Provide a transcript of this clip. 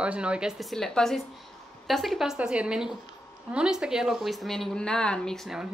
Olisin oikeasti sille, tai siis tässäkin päästään siihen, että me niinku monistakin elokuvista me niinku näen, miksi ne on.